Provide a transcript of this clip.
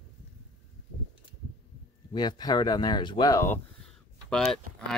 We have power down there as well, but I